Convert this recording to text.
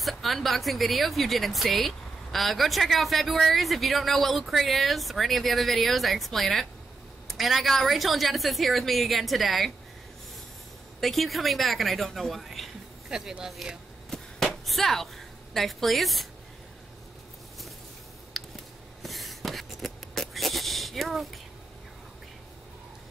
Unboxing video if you didn't see. Go check out February's if you don't know what Loot Crate is or any of the other videos, I explain it. And I got Rachel and Genesis here with me again today. They keep coming back and I don't know why. Because we love you. So, knife please. You're okay. You're okay.